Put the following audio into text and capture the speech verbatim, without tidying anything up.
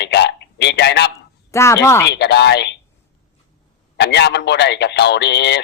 ก็ดีใจนำ จ้าพ่อ เอฟ ซี ก็ได้ สัญญามันบ่ได้ก็เศร้าเด้